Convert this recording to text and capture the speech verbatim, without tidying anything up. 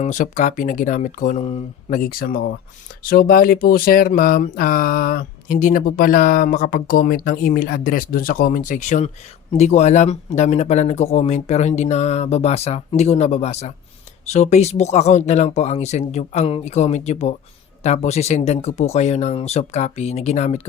Soft copy na ginamit ko nung nag-exam ako. So bali po sir, ma'am, ah, hindi na po pala makapag-comment ng email address dun sa comment section. Hindi ko alam, dami na pala nagko-comment pero hindi na babasa, hindi ko nababasa. So Facebook account na lang po ang isend nyo, ang i-comment nyo po. Tapos isendan ko po kayo ng soft copy na ginamit ko.